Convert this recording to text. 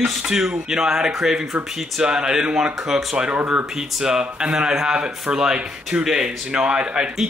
Used to, you know, I had a craving for pizza and I didn't want to cook, so I'd order a pizza and then I'd have it for like 2 days. You know, I'd eat